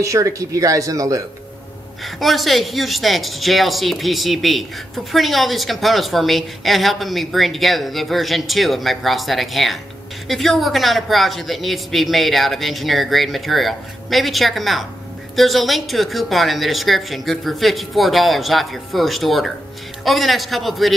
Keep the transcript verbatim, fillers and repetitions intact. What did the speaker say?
Be sure to keep you guys in the loop. I want to say a huge thanks to J L C P C B for printing all these components for me and helping me bring together the version two of my prosthetic hand. If you're working on a project that needs to be made out of engineering grade material, maybe check them out. There's a link to a coupon in the description good for fifty-four dollars off your first order. Over the next couple of videos,